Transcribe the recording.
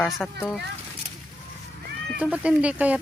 Sa to. Ito ba't hindi kaya?